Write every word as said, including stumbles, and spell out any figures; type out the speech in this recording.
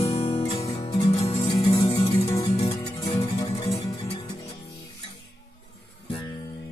(no speech)